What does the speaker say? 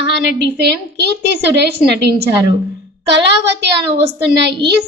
Mahanati fame Keerthy Suresh నటించారు. కళావతి అని వస్తున్న ఈ